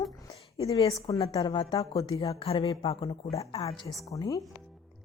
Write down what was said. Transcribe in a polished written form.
ఇది వేసుకున్న తర్వాత కొద్దిగా కరివేపాకును కూడా యాడ్ చేసుకొని.